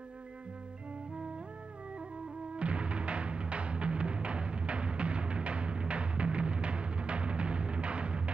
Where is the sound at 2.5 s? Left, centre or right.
Right.